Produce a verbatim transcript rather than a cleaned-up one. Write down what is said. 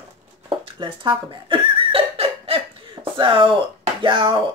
Let's talk about it. So, y'all,